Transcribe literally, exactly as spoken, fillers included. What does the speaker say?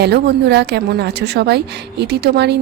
Hello বন্ধুরা, কেমন আছো সবাই? ইতি তোমার।